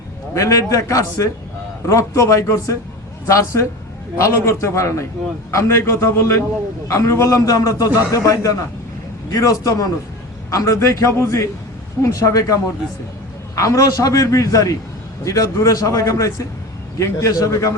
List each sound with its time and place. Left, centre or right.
0.3 s a man's voice: left
13.6 s a man's voice: left